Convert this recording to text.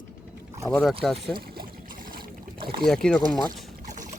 আবারও একটা আসছে, একই রকম মাছ।